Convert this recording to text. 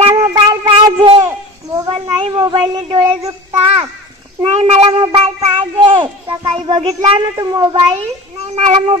Mobile पाहिजे. Mobile नाही, मोबाईलने डोळे दुखतात. नाही, मला मोबाईल पाहिजे. सकाळी बघितला ना तू मोबाईल? नाही, मला.